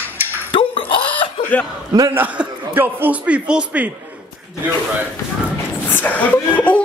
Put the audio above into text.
Don't go. Oh! Yeah. No, no. Go full speed, full speed. You do it right. Oh.